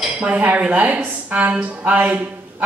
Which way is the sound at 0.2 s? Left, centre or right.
Right.